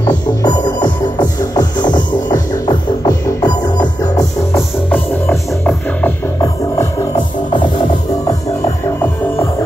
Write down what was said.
(no speech)